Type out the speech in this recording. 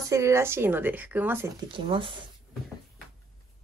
せるらしいので含ませてきます。